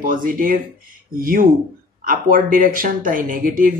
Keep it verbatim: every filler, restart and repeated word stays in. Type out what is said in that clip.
Positive you, upward direction, তাই negative.